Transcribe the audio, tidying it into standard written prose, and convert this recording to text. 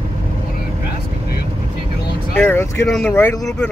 Want to ask him, dude. You can't get alongside. Here, let's get on the right a little bit.